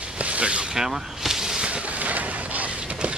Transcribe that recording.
There you go, camera.